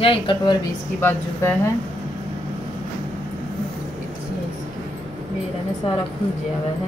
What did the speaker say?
यही कटवर्क भी इसकी बाजू पे है। इसकी मेरा ना सारा खुल जावा है।